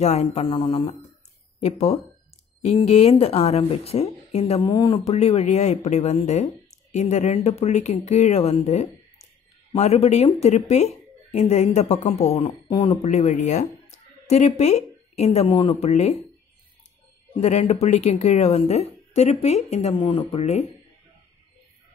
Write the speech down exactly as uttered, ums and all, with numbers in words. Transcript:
Join பண்ணணும் நம்ம. இப்போது இங்கேருந்து ஆரம்பித்து இந்த மூணு புள்ளி வழியாக இப்படி வந்து இந்த ரெண்டு புள்ளிக்கும் கீழே வந்து மறுபடியும் திருப்பி இந்த இந்த பக்கம் போகணும். மூணு புள்ளி வழியாக திருப்பி இந்த மூணு புள்ளி, இந்த ரெண்டு புள்ளிக்கும் கீழே வந்து திருப்பி இந்த மூணு புள்ளி.